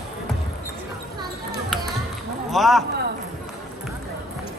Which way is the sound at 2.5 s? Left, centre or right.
Centre.